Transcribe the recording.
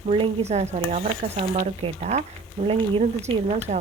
முள்ளங்கி சாரி அவரைக்காய் சாம்பாரும் கேட்டால். முள்ளங்கி இருந்துச்சு, இருந்தாலும்.